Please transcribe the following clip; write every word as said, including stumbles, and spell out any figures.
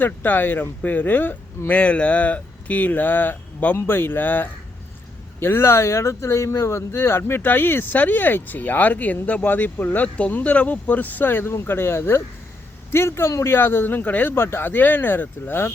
எட்டாயிரம் பேர் மேலே கீழே பம்பையில் எல்லா இடத்துலையுமே வந்து அட்மிட் ஆகி சரியாயிடுச்சு. யாருக்கும் எந்த பாதிப்பும் இல்லை, தொந்தரவு பெருசாக எதுவும் கிடையாது, தீர்க்க முடியாததுன்னு கிடையாது. பட் அதே நேரத்தில்.